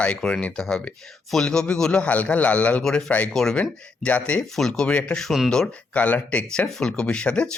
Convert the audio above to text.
Fry করে নিতে হবে। ফুলকপিগুলো হালকা লাল লাল করে ফ্রাই করবেন, যাতে ফুলকপির একটা সুন্দর কালার টেক্সচার ফুলকপির সাথে।